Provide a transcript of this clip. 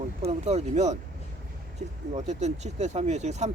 포도나무 떨어지면 어쨌든 7대 3이에서 3.